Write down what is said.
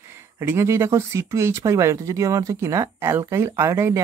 রিংয়ে যদি দেখো C2H5 I, যদি আমার হচ্ছে কিনা অ্যালকাইল আয়োডাইড।